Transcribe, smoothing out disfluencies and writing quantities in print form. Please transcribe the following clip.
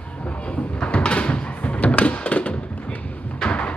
(no speech)